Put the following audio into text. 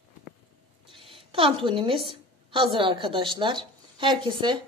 Tantunimiz hazır arkadaşlar. Herkese